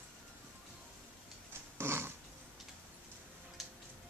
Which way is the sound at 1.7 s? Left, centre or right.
Right.